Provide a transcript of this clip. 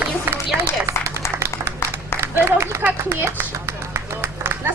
Jest Julia, jest. Weronika Knieć.